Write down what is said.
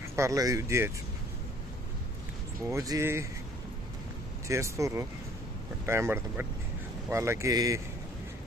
పర్లేదు, యూజ్ చేయొచ్చు. 4G చేస్తుర్రు, టైం పడుతుంది. బట్ వాళ్ళకి.